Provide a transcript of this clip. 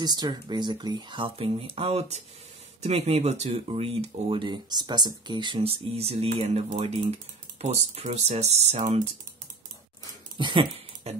Sister basically helping me out to make me able to read all the specifications easily and avoiding post-process sound. At